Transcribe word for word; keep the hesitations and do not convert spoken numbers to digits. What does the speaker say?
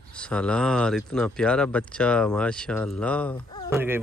सालार इतना प्यारा बच्चा माशाअल्लाह।